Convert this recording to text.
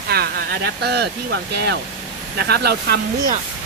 อะแดปเตอร์ที่วางแก้วนะครับ เราทำเมื่อ